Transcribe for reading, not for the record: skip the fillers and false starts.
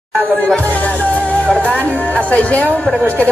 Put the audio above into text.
A la universitat. Per tant, assageu perquè us quedi.